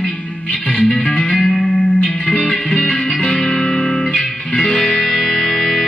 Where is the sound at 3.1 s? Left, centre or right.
Left.